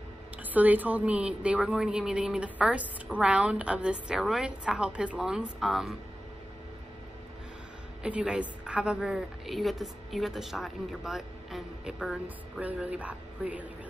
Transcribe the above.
So they told me they were going to give me, they gave me the first round of the steroid to help his lungs. If you guys have ever, you get the shot in your butt and it burns really, really bad, really, really.